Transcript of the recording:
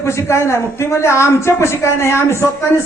पशी काय नाही. मग ते म्हणले आमच्या पशी काय नाही, आम्ही स्वतःने.